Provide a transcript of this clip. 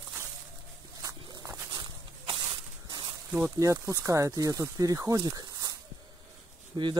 Вот не отпускает ее тут переходик. Видать.